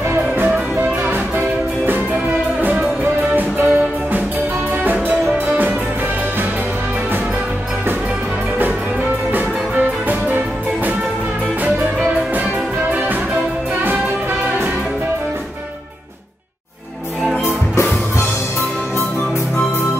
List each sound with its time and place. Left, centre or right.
0.4 s music: right
3.0 s music: right
10.0 s music: right